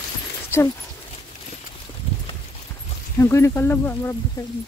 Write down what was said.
चल। हमको निकलना बराबर साइड में।